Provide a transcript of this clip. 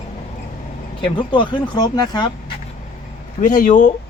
เข็มทุกตัวขึ้นครบนะครับ วิทยุ